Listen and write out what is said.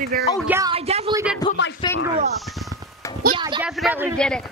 Oh yeah, I definitely didn't put my finger up. Yeah, I definitely did it.